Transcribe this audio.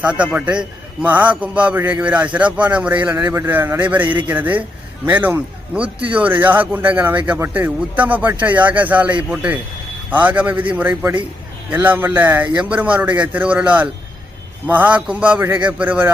சாத்தப்பட்டு மகா கும்பாபிஷேக விழா சிறப்பான முறையில் நடைபெற இருக்கிறது. மேலும் 101 யாக குண்டங்கள் அமைக்கப்பட்டு உத்தமபட்ச யாகசாலை போட்டு ஆகம விதி முறைப்படி எல்லாம் வல்ல எம்பெருமானுடைய திருவருளால் மகா கும்பாபிஷேக பெருவிழா.